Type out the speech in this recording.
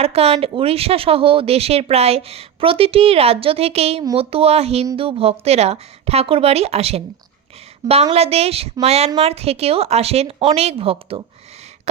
ঝাড়খণ্ড, উড়িষ্যা সহ দেশের প্রায় প্রতিটি রাজ্য থেকেই মতুয়া হিন্দু ভক্তেরা ঠাকুরবাড়ি আসেন। বাংলাদেশ, মায়ানমার থেকেও আসেন অনেক ভক্ত।